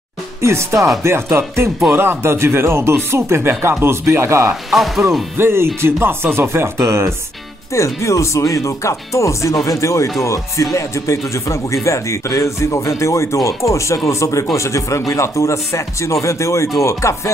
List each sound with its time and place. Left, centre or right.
0.4 s speech: right
4.6 s speech: centre
5.4 s speech: right
7.7 s speech: left